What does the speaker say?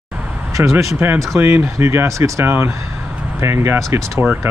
Transmission pan's clean, new gaskets down, pan gaskets torqued. I